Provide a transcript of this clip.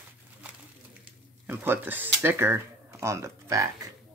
And put the sticker on the back.